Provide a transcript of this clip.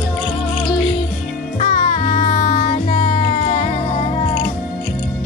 Ich ahne.